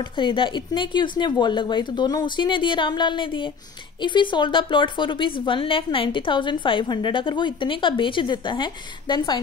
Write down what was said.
खरीदा, इतने की उसने वॉल लगवाई, तो दोनों उसी ने दिए, रामलाल ने दिए। If he sold the plot for ₹1,90,500, अगर वो इतने का बेच देता है, then find.